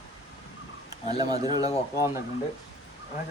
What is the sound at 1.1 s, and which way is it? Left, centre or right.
Speech, centre.